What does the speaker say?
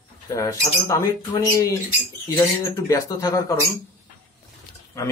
সাধারণত আমি একটুখানি ইদানিং একটু ব্যস্ত থাকার কারণ। আমি।